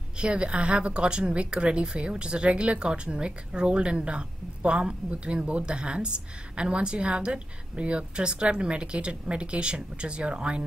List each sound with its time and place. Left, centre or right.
0.2 s speech: right